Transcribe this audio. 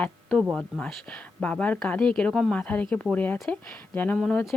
এত বদমাশ। বাবার কাঁধে কীরকম মাথা রেখে পড়ে আছে, যেন মনে হচ্ছে।